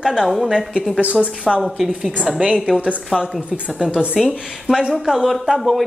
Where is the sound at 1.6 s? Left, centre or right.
Centre.